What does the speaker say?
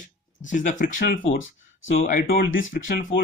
This is the frictional force. So I told this frictional force.